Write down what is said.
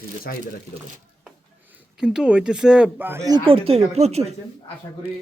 যে চাহিদাটা কিরকম। কিন্তু হইতেছে ই করতে হবে প্রচুর। আশা করি।